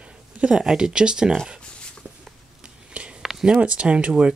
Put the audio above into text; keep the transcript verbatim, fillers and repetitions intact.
Look at that, I did just enough. Now it's time to work.